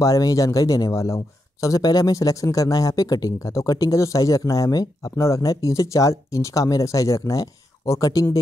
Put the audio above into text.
बारे में ही जानकारी देने वाला हूँ। सबसे पहले हमें सिलेक्शन करना है यहाँ पे कटिंग का। तो कटिंग का जो साइज़ रखना है हमें अपना रखना है 3 से 4 इंच का हमें साइज़ रखना है। और कटिंग।